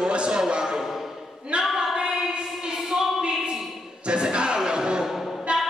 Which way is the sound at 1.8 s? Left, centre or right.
Right.